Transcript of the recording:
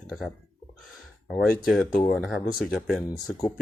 นะครับ เอาไว้เจอตัวนะครับ รู้สึกจะเป็นสกูป